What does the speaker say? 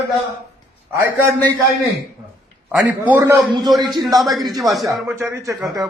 I card नाही, काय नाही आणि पूर्ण मुजोरीची, दादागिरीची भाषा. कर्मचारीचे का त्या?